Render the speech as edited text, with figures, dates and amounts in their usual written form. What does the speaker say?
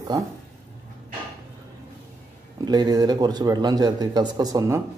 നല്ല രീതിയിൽ കുറച്ച് വെള്ളം ചേർത്ത് ഈ കസ്കസ് ഒന്ന്